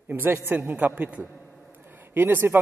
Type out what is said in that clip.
Im 16. Kapitel. Jenes